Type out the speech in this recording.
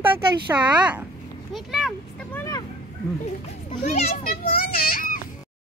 Tayo kay siya. Wait lang. Stop muna. Kuya, stop muna.